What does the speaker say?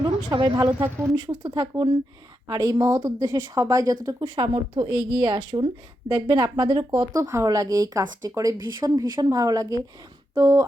সবাই ভালো থাকুন, সুস্থ থাকুন, আর এই মহৎ উদ্দেশ্যে সবাই যতটুকু সামর্থ্য এগিয়ে আসুন। দেখবেন আপনাদেরও কত ভালো লাগে এই কাজটি করে, ভীষণ ভীষণ ভালো লাগে। তো।